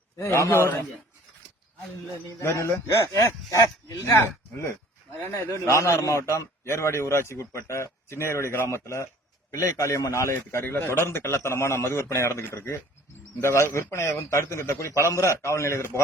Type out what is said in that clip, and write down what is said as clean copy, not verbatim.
ராமநாதபுரம் மாவட்டம் ஏர்வாடி ஊராட்சிக்கு உட்பட்ட சின்ன ஏர்வாடி கிராமத்துல பிள்ளை காளியம்மன் ஆலயத்துக்கு அருகில தொடர்ந்து கள்ளத்தனமான மது விற்பனை நடந்துகிட்டு இருக்கு. இந்த விற்பனையை வந்து தடுத்து நிறுத்தக்கூடிய பலமுறை காவல் நிலையத்தில் புகார்.